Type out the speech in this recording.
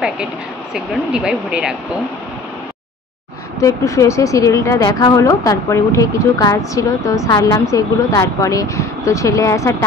Packet, সেগুলো ডিবায় ভরে রাখবো। তো একটু শুয়ে শুয়ে সিরিয়ালটা দেখা হলো, তারপরে উঠে কিছু কাজ ছিল তো সারলাম সেগুলো। তারপরে তো ছেলে আসার।